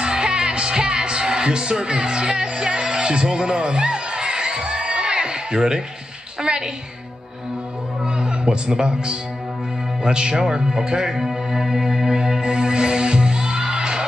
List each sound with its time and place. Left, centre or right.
0.0 s music: right
8.0 s speech: right
11.1 s music: centre; by 14.0 s right